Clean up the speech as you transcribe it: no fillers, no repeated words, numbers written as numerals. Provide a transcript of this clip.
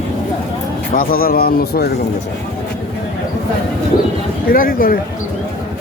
5000 5200 এরকম গেছে। এরা কি করে?